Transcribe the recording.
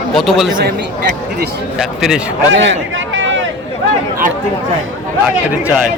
কত বলেছে? 31। 31। কত? 38 চাই। 38 চাই।